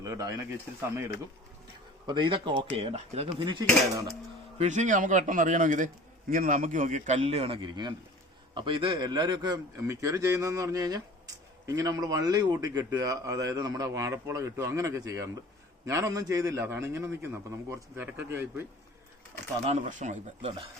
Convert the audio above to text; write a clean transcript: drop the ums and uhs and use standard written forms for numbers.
കേട്ടോ. അതിനൊക്കെ ഇച്ചിരി സമയം എടുക്കും. അപ്പോൾ ഇതൊക്കെ ഓക്കെ കേട്ടോ. ഇതൊക്കെ ഫിനിഷിങ് ആയതുകൊണ്ട് ഫിനിഷിങ് നമുക്ക് പെട്ടെന്ന് അറിയണമെങ്കിൽ ഇത് ഇങ്ങനെ നമുക്ക് നോക്കി കല്ല് കണക്കിരിക്കും, കണ്ടില്ലേ? അപ്പോൾ ഇത് എല്ലാവരും ഒക്കെ മിക്കവരും ചെയ്യുന്നതെന്ന് പറഞ്ഞു കഴിഞ്ഞാൽ ഇങ്ങനെ നമ്മൾ വള്ളി കൂട്ടി കെട്ടുക, അതായത് നമ്മുടെ വാഴപ്പോള കെട്ടുക, അങ്ങനെയൊക്കെ ചെയ്യാറുണ്ട്. ഞാനൊന്നും ചെയ്തില്ല, അതാണ് ഇങ്ങനെ നിൽക്കുന്നത്. അപ്പോൾ നമുക്ക് കുറച്ച് തിരക്കൊക്കെ ആയിപ്പോയി. അപ്പോൾ അതാണ് പ്രശ്നമായി. ഇതുണ്ട്.